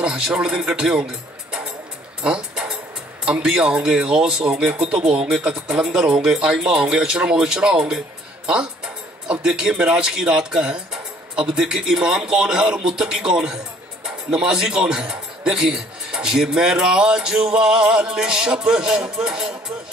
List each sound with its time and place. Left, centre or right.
0.0 s a man's voice: right
2.5 s a sound: centre
3.4 s a man's voice: centre
17.5 s music: right